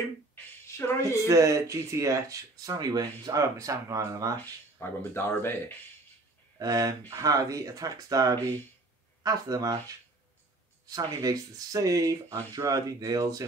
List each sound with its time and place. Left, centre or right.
0.7 s speech: left
1.2 s speech: right
4.7 s speech: left
6.6 s speech: right
11.1 s speech: right